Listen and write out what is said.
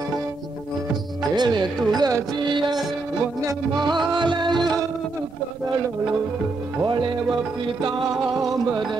ಎಳೆ ತುಳಸಿಯ ವನಮಾಲೆಯು ಕೊರಳು ಹೊಳೆವ ಪೀತಾಂಬರ.